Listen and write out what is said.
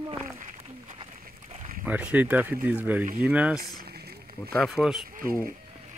Αρχαίοι τάφοι της Βεργίνας, ο τάφος του.